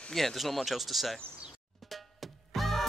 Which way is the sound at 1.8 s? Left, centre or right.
Centre.